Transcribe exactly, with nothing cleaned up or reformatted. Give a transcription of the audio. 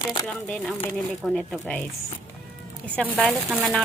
Lang din ang binili ko nito, guys. Isang balot naman ng